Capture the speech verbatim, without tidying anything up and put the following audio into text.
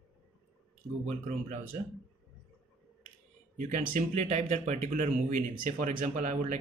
Google Chrome browser. You can simply type that particular movie name. Say for example, I would like